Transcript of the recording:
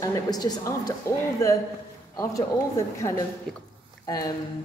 And it was just after all the kind of